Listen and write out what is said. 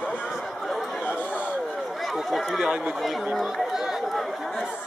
Je comprends plus les règles du rugby.